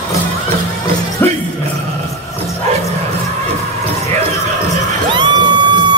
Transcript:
Here we go, here we go.